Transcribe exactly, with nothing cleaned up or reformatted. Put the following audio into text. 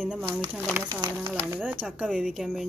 നിന്നും വാങ്ങിച്ചുകൊണ്ട് വന്ന സാധനങ്ങളാണിത്. ചക്ക വേവിക്കാൻ വേണ്ടി.